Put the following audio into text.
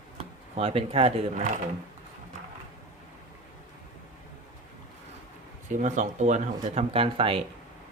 ขอให้เป็นค่าเดิมนะครับผม ซื้อมา2ตัวนะครับจะทำการใส่